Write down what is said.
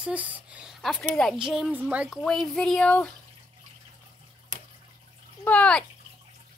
After that James Microwave video. But